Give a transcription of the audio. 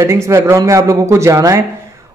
Settings background में आप लोगों को जाना है।